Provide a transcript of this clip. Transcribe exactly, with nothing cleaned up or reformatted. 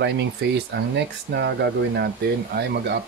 Priming phase, ang next na gagawin natin ay mag